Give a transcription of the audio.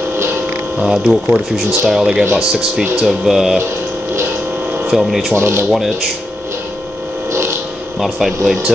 Dual core diffusion style. They got about 6 feet of film in each one of them. They're 1 inch. Modified blade tip.